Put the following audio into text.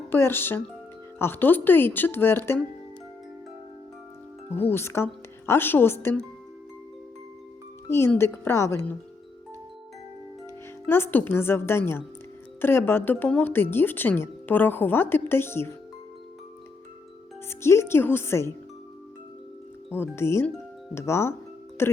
Перше. А хто стоїть четвертим? Гуска. А шостим? Індик, правильно. Наступне завдання. Треба допомогти дівчині порахувати птахів. Скільки гусей? 1, 2,